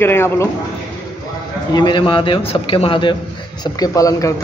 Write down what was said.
रहे हैं आप लोग, ये मेरे महादेव, सबके महादेव, सबके पालन करता।